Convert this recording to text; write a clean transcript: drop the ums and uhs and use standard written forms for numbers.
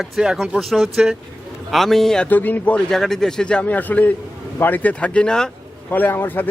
এখন প্রশ্ন হচ্ছে, আমি এতদিন পর এই জায়গাটিতে এসেছি, আমি আসলে বাড়িতে থাকি না, ফলে আমার সাথে।